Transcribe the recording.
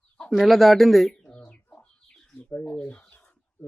నెల దాటింది.